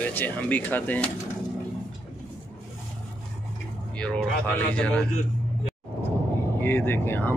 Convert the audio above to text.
बेचे हम भी खाते हैं। ये रोड खाली जा रहा है। तो ये देखें हम।